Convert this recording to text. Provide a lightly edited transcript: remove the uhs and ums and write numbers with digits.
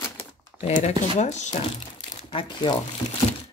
Pera que eu vou achar. Aqui, ó.